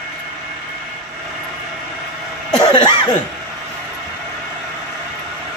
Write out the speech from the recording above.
(no speech)